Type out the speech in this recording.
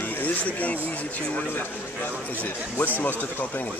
Is the game easy to you? Is it? What's the most difficult thing? Is